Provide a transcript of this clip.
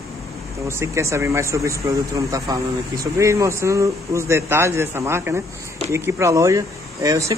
Então você que quer saber mais sobre esse produto, vamos estar falando aqui sobre ele, mostrando os detalhes dessa marca, né? E aqui para a loja, eu sempre